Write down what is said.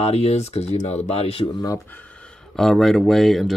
Body is, because you know the body shooting up right away, and